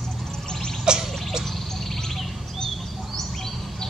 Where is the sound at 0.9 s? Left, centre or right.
Right.